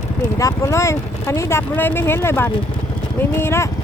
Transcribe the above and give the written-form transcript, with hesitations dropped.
นี่ดับหมดเลยคันนี้ดับหมดเลยไม่เห็นเลยบัดนี้ไม่มีแล้ว